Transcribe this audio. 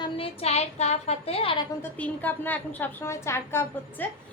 সামনে চায়ের কাপ হাতে, আর এখন তো 3 কাপ না, এখন সবসময় 4 কাপ হচ্ছে।